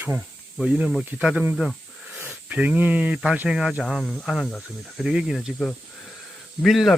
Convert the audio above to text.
뭐 이런 뭐 기타 등등 병이 발생하지 않은 것 같습니다. 그리고 여기는 지금 밀랍.